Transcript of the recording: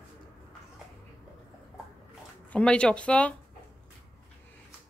엄마 이제 없어?